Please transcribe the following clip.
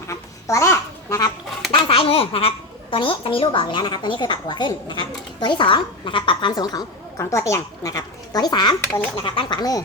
นะครับตัวแรกนะครับ ด้านซ้ายมือนะครับ ตัวนี้จะมีรูปบอกอยู่แล้วนะครับ ตัวนี้คือปรับหัวขึ้นนะครับ ตัวที่2นะครับปรับความสูงของตัวเตียงนะครับ ตัวที่ 3 ตัวนี้นะครับด้านขวามือ